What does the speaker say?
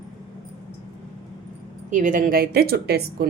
ఈ విధంగా అయితే చుట్టేసుకుని.